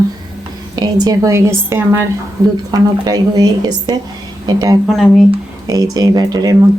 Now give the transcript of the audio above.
এই যে হয়ে গেছে আমার দুধ ঘন প্রায় হয়েই গেছে। এটা এখন আমি এই যে ব্যাটারের মধ্যে।